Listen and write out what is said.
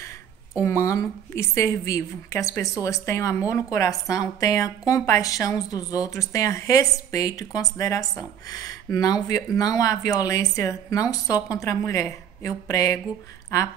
Humano e ser vivo, que as pessoas tenham amor no coração, tenham compaixão uns dos outros, tenham respeito e consideração. Não há violência não só contra a mulher. Eu prego a